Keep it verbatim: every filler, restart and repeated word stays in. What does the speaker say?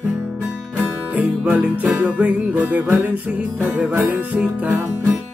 De Valencia yo vengo, de Valencita, de Valencita.